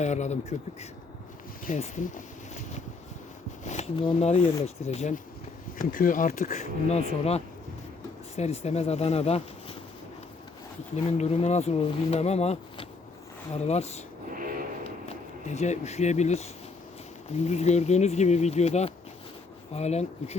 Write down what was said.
Ayarladım, köpük kestim. Şimdi onları yerleştireceğim. Çünkü artık bundan sonra ister istemez Adana'da iklimin durumu nasıl olur bilmem ama arılar gece üşüyebilir. Gündüz gördüğünüz gibi videoda halen uçuş.